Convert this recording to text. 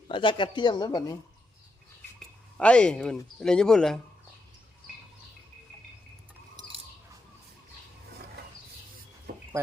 มาจากกระเทียมนะบัดนี้ ไอ้พุ่นเล่นอยู่พุ่นเหรอ